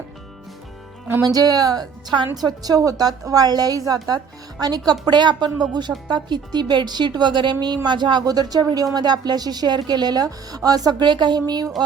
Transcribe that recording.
म्हणजे छान स्वच्छ होतात, वाळल्याही जातात. आणि कपडे आपण बघू शकता किती बेडशीट वगैरे मी माझ्या अगोदरच्या व्हिडिओमध्ये आपल्याशी शेअर केलेलं सगळे काही मी.